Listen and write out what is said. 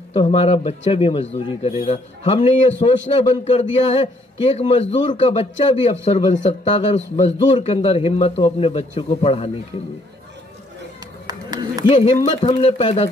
तो हमारा बच्चा भी मजदूरी करेगा। हमने ये सोचना बंद कर दिया है कि एक मजदूर का बच्चा भी अफसर बन सकता अगर उस मजदूर के अंदर हिम्मत हो अपने बच्चों को पढ़ाने के लिए। ये हिम्मत हमने पैदा।